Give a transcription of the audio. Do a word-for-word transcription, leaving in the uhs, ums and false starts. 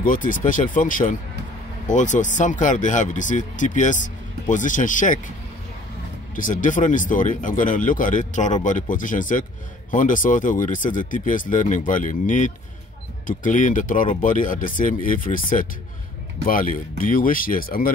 Go to special function. Also, some car they have it. You see T P S position check. It's a different story. I'm gonna look at it. Throttle body position check. Honda software will reset the T P S learning value. Need to clean the throttle body at the same if reset value. Do you wish? Yes. I'm gonna